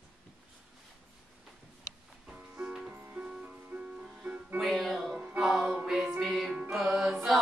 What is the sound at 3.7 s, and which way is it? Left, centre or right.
Music, right.